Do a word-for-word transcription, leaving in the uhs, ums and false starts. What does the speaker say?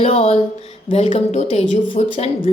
Hello all, welcome to Teju Foods and.